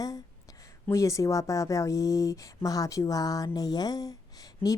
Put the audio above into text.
မူးယစ်ဆေးဝါးပပျောက်ရေးမဟာဗျူဟာ2ရက်။ နည်း